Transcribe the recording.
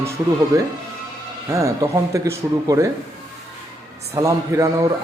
শুরু হবে, হ্যাঁ, তখন থেকে শুরু করে সালাম ফিরানোর।